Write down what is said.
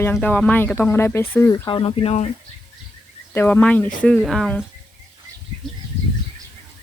หยังแต่ว่าไม้ก็ต้องได้ไปซื้อเขาเนาะพี่น้อง แต่ว่าไม้นี่ซื้อเอา